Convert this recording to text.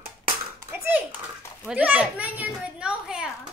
Let's see. What is that? Two-eyed minion with no hair.